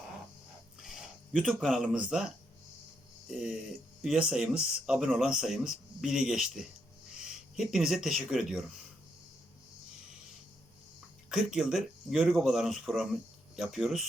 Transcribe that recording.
YouTube kanalımızda üye sayımız, abone olan sayımız bini geçti. Hepinize teşekkür ediyorum. 40 yıldır Yörük Obalarımız programı yapıyoruz.